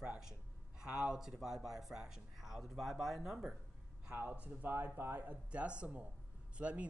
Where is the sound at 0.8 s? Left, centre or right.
Centre.